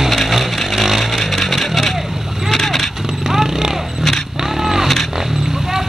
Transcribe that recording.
9、8、7。